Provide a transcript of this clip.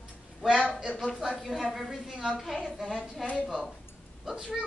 Well, it looks like you have everything okay at the head table. Looks really